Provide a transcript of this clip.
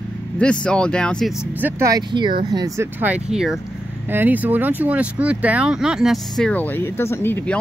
this all down. See, it's zip tied here and it's zip tied here. And he said, well, don't you want to screw it down? Not necessarily. It doesn't need to be.